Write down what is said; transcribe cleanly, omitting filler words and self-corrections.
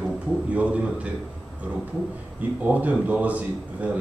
Rupu i ovde imate rupu i ovde vam dolazi veliki.